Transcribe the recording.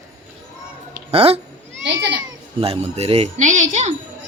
हा? जायचं का? नाही म्हणते रे. नाही जायचं.